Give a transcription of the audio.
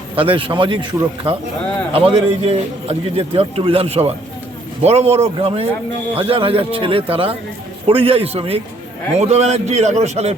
তাদের সামাজিক সুরক্ষা। আমাদের এই যে আজকে যে 73 বিধানসভা, বড় বড় গ্রামে হাজার হাজার ছেলে তারা পরিযায়ী শ্রমিক। মমতা ব্যানার্জির 11 সালের।